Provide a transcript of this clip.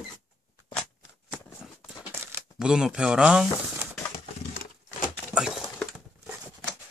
모던 워페어랑 아이고.